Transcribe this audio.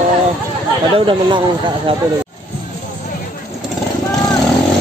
Padahal udah menang satu.